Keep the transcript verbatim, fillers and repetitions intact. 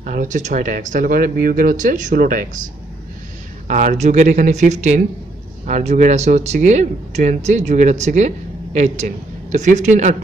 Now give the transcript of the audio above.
আর হচ্ছে ছয়টা এক্স, তাহলে পরে বিয়োগের হচ্ছে ষোলোটা এক্স। আর যোগের এখানে ফিফটিন, আর যোগের আছে হচ্ছে গিয়ে টোয়েন্টি, যোগের হচ্ছে গিয়ে এইটিন। তো ফিফটিন আর।